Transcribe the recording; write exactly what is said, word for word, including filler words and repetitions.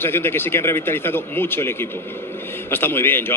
Sensación de que sí que han revitalizado mucho el equipo. Está muy bien. Yo.